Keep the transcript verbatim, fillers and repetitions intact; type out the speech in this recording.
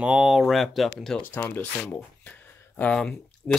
All wrapped up until it's time to assemble. Um, this